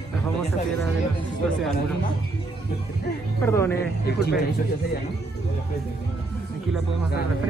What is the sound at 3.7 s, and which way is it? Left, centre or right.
Speech, left.